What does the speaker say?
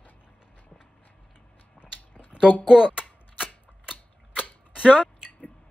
Tokko. Все?